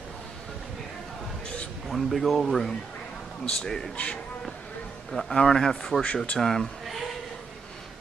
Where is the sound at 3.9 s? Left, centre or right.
Left.